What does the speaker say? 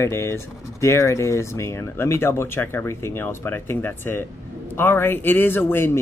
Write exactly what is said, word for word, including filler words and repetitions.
It is. There it is, man. Let me double check everything else, but I think that's it. All right, it is a win, man.